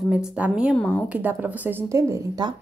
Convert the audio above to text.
Movimentos da minha mão, que dá pra vocês entenderem, tá?